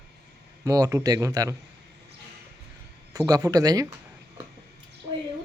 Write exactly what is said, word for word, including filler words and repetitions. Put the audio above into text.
મો તૂટે ગયું તારું. ફુગા ફૂટે દે.